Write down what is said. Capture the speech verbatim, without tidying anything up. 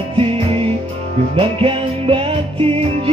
Hati, gunakan batin.